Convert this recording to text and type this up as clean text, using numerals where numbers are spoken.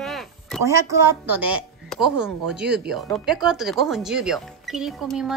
500ワットで5分50秒、600ワットで5分10秒。切り込みま